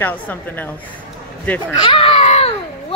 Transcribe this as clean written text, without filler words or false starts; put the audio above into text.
Out something else different.